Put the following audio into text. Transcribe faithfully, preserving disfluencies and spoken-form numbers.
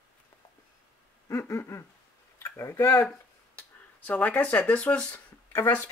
Mm-mm-mm. Very good. So like I said, this was a recipe.